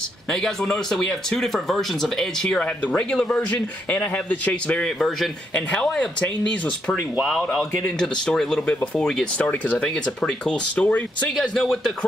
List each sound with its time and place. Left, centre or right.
0.3 s speech: centre
4.8 s speech: centre
5.5 s speech: centre
7.2 s speech: centre